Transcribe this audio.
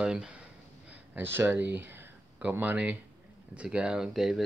Home, and Shirley got money and took it out and gave it.